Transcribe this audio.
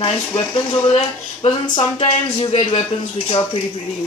Nice weapons over there, but then sometimes you get weapons which are pretty, pretty